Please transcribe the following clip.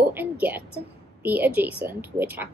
And get the adjacent, which happens